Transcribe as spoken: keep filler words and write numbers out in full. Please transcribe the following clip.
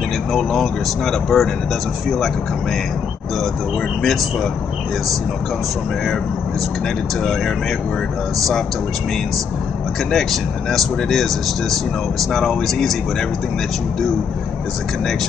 And it no longer, it's not a burden. It doesn't feel like a command. The the word mitzvah is, you know, comes from an Arab, it's connected to an Aramaic word, uh, Sabta, which means a connection. And that's what it is. It's just, you know, it's not always easy, but everything that you do is a connection.